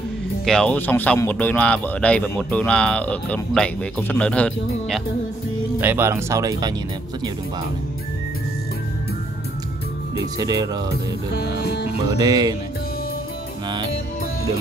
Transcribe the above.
Kéo song song một đôi loa ở đây và một đôi loa ở con đẩy với công suất lớn hơn nhé. Đấy, và đằng sau đây các anh nhìn này, rất nhiều đường vào này. Đường CDR rồi đường MD này. Đấy, đường.